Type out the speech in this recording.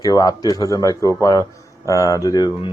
কেউ আত্মীয় স্বজন বা কেউ যদি।